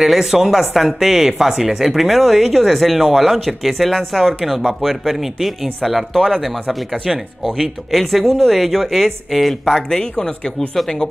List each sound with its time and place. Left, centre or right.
0.0 s speech: centre
1.9 s speech: centre
9.8 s speech: centre